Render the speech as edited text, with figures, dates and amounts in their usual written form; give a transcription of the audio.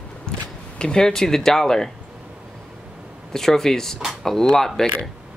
Compared to the dollar, the trophy's a lot bigger.